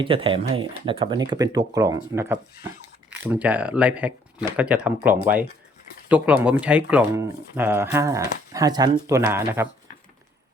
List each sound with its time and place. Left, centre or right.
0.0 s speech: centre